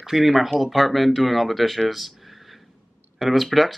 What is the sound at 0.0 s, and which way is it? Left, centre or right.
Speech, centre.